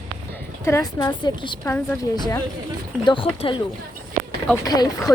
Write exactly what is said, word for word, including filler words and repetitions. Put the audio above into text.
Teraz nas jakiś pan zawiezie do hotelu. Okej, wchodzimy.